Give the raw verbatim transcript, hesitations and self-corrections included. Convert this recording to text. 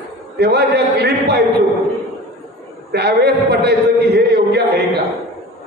तेव्हा ज्या क्लिप पाहायचो त्यावेळेस पटायचं की हे योग्य आहे का.